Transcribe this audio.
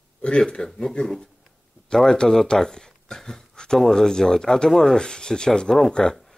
Редко, но берут. Давай тогда так. Что можно сделать? А ты можешь сейчас громко